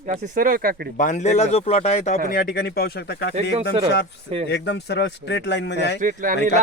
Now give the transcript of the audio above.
अशी सरळ काकडी. बांधलेला जो प्लॉट आहे तो आपण या ठिकाणी पाहू शकता. काकडी एकदम एकदम सरळ. शार्प, एकदम सरळ स्ट्रेट लाईन मध्ये आहे. Straight line आणि.